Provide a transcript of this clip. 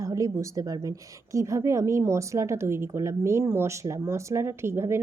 তাহলেই বুঝতে পারবেন কীভাবে আমি এই মশলাটা তৈরি করলাম। মেন মশলাটা ঠিকভাবে।